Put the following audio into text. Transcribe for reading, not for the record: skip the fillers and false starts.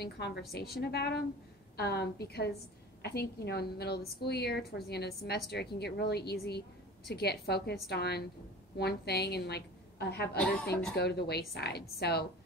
Conversation about them, because I think, you know, in the middle of the school year, towards the end of the semester, it can get really easy to get focused on one thing and like have other things go to the wayside. So.